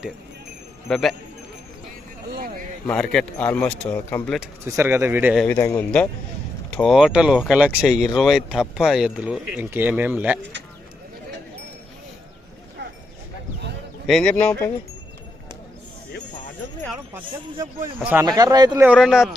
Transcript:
బెబ్బే. Market almost complete. చూసారు కదా video ఏ విధంగా ఉందో. టోటల్ 1,20,000 తప్ప ఎద్దులు ఇంకేమేం లే. ఏం చెప్పినావు పవి? సన్నకారు రైతులు ఎవరైనా.